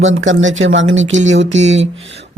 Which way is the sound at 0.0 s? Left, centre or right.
Right.